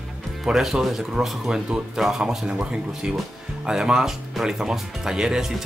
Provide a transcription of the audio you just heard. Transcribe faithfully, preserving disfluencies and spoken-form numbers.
Por eso, desde Cruz Roja Juventud trabajamos el lenguaje inclusivo. Además, realizamos talleres y